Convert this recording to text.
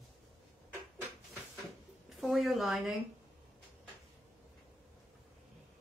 For your lining.